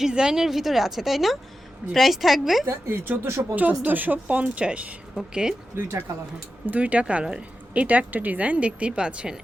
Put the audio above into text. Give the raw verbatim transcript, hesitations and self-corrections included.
ডিজাইনের ভিতরে আছে, তাই না? প্রাইস থাকবে এই চোদ্দশো পঞ্চাশ। চোদ্দশো পঞ্চাশ, ওকে। দুইটা কালার হবে। দুইটা কালার। এটা একটা ডিজাইন দেখতেই পাচ্ছেন।